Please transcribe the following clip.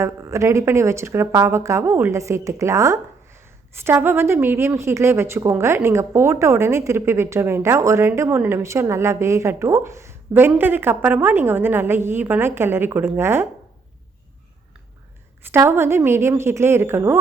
Ready பண்ணி வச்சுருக்கிற பாவக்காவை உள்ளே சேர்த்துக்கலாம். ஸ்டவ்வை வந்து மீடியம் ஹீட்லேயே வச்சுக்கோங்க. நீங்கள் போட்ட உடனே திருப்பி விட்டுற வேண்டாம். ஒரு 2-3 நிமிஷம் நல்லா வேகட்டும். வெந்ததுக்கு அப்புறமா நீங்கள் வந்து நல்லா ஈவனாக கிளறி கொடுங்க. ஸ்டவ் வந்து மீடியம் ஹீட்லேயே இருக்கணும்.